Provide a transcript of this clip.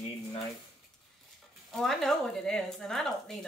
Need a knife? Oh, I know what it is, and I don't need